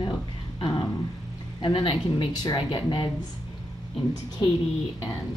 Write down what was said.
Milk. And then I can make sure I get meds into Katie and